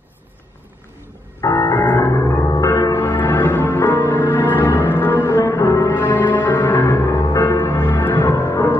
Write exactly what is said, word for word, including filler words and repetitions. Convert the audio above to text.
(no speech)